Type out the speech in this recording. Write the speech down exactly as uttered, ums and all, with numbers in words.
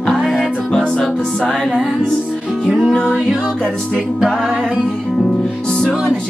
I had to bust up the silence. You know you gotta stick by me. Soon as